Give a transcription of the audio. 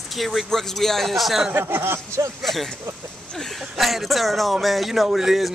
Kid Rick Ruckus, we out here shining. I had to turn on, man. You know what it is.